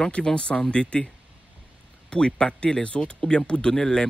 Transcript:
Gens qui vont s'endetter pour épater les autres ou bien pour donner